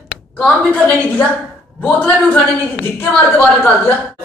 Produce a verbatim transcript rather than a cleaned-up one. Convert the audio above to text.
काम भी करने नहीं दिया, बोतलें भी उठाने नहीं दी, धक्के मार के बाहर निकाल दिया।